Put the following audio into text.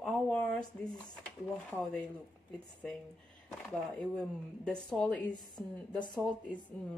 Hours. This is how they look. It's same, but it will the salt is.